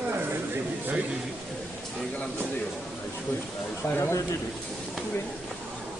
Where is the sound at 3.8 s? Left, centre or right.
Left.